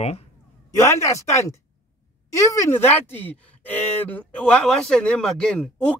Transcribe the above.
You understand? Even that, what's the name again?